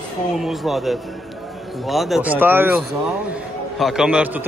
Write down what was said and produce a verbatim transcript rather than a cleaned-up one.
Fonu uzlādēt. Lādētāju pa visu Поставил. zāli. А kamēr tu